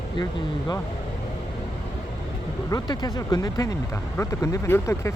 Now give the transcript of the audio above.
여기가 롯데캐슬 건너편입니다. 롯데 건너편 롯데캐슬.